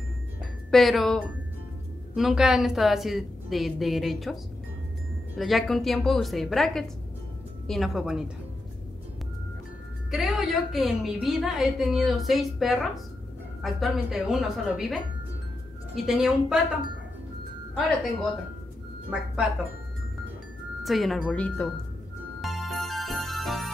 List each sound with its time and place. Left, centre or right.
0.7 s a woman's voice: centre
5.4 s a woman's voice: centre
10.1 s a woman's voice: centre
16.1 s a woman's voice: centre
19.0 s a woman's voice: centre
20.8 s a woman's voice: centre
22.4 s music: centre